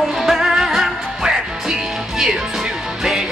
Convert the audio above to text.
Man, 20 years too late.